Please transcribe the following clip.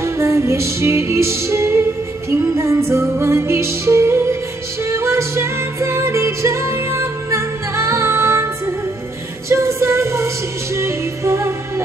烂也是一世，平淡走完一世，是我选择你这样的男子。就算梦醒时一分。